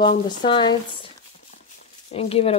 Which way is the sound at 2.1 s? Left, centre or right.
Left.